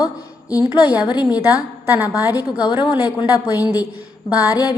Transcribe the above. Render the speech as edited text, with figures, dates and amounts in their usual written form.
ఇంట్లో ఎవరి మీద తన భార్యకు గౌరవం లేకుండా పోయింది. భార్య.